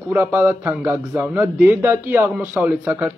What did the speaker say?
კურაპალატთან გაგზავნა, დედა კი აღმოსავლეთ.